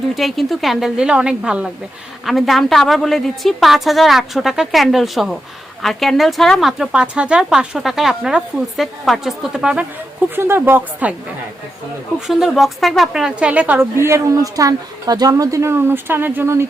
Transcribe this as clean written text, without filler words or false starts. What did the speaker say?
দুইটাই কিন্তু ক্যান্ডেল দিলে অনেক ভালো লাগবে। আমি দামটা আবার বলে দিচ্ছি, 5800 টাকা ক্যান্ডেল সহ। আর ক্যান্ডেল ছাড়া মাত্র 5500 টাকায় আপনারা full set purchase করতে পারবেন। খুব সুন্দর বক্স থাকবে। হ্যাঁ, খুব সুন্দর। খুব সুন্দর বক্স থাকবে। আপনারা চাইলে কারো বিয়ের অনুষ্ঠান বা জন্মদিনের অনুষ্ঠানের জন্য নিতে।